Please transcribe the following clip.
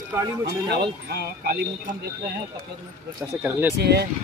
काली मूछ। हम चावल, हाँ, काली मूछ हम देख रहे हैं, सफेद मूछ देख रहे हैं। ऐसे कर ले।